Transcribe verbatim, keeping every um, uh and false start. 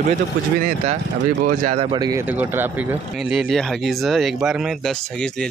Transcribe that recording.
अभी तो कुछ भी नहीं था, अभी बहुत ज़्यादा बढ़ गए देखो ट्रैफिक। मैं ले लिया हगीज, एक बार में दस हगीज ले।